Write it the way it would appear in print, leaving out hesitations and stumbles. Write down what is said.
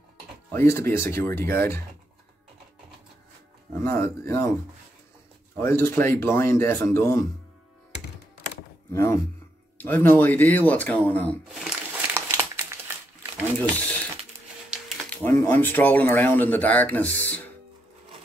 I used to be a security guard. I'm not, you know, I'll just play blind, deaf and dumb. You know, I've no idea what's going on. I'm strolling around in the darkness.